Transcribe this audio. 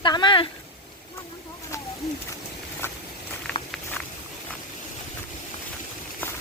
ตามมา